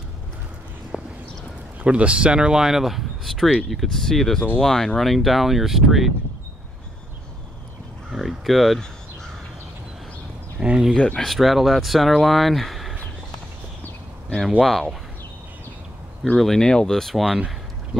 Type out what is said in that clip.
Go to the center line of the street. You could see there's a line running down your street. Very good. And you get straddle that center line. And wow, we really nailed this one.